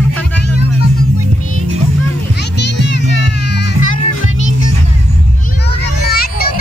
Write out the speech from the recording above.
Ay, dili na. Aron manindot.